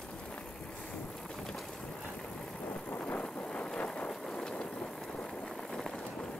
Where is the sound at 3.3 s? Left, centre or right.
Left.